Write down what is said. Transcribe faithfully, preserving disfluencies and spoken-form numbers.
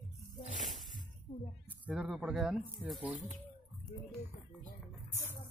इधर तो पड़ गया ना ये कोल।